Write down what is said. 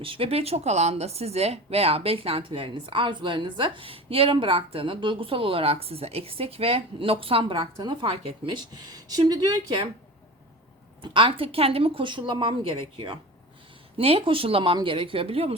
Ve birçok alanda sizi veya beklentilerinizi, arzularınızı yarım bıraktığını, duygusal olarak size eksik ve noksan bıraktığını fark etmiş. Şimdi diyor ki artık kendimi koşullamam gerekiyor. Neye koşullamam gerekiyor biliyor musunuz?